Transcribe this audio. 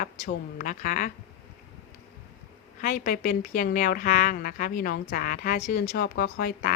รับชมนะคะ ให้ไปเป็นเพียงแนวทางนะคะ พี่น้องจ๋าถ้าชื่นชอบก็ค่อยตาม